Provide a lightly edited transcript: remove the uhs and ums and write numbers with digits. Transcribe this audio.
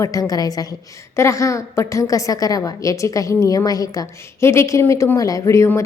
पठण करायचं आहे. तर हा पठण कसा करावा, याचे काही नियम आहे का, हे देखील मी तुम्हाला व्हिडिओमध्ये.